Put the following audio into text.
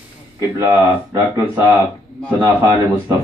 قبلہ ڈاکٹر صاحب ثنا خوان مصطفیٰ۔